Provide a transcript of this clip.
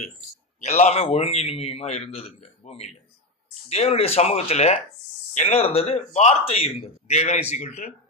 எல்லாமே ஒழுங்கின்மையுமா இருந்ததுங்க பூமியில. தேவனுடைய சமூகத்துல என்ன இருந்தது? வார்த்தை இருந்தது. தேவன் is equal to